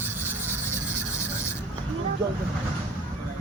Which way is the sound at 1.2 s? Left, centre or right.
Centre.